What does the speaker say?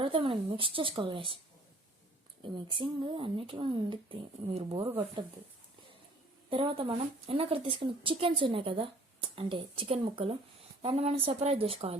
తర్వాత మనం మిక్స్ చేసుకోవాలి గైస్. ఈ మిక్సింగ్ అన్నిటిలో ముందు మీరు బోరు కొట్టద్దు. తర్వాత మనం ఇందాక తీసుకున్న చికెన్స్ ఉన్నాయి కదా, అంటే చికెన్ ముక్కలు, దాన్ని మనం సెపరేట్ చేసుకోవాలి.